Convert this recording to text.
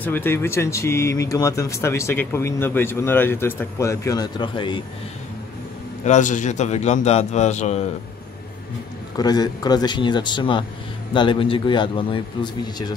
Sobie tutaj wyciąć i migomatem wstawić tak, jak powinno być, bo na razie to jest tak polepione trochę i raz, że źle to wygląda, a dwa, że korozja się nie zatrzyma, dalej będzie go jadła. No i plus widzicie, że